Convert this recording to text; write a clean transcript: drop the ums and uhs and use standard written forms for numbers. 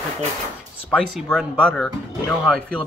Pickles, spicy bread and butter. You know how I feel.